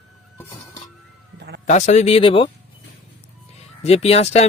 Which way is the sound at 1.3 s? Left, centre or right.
Right.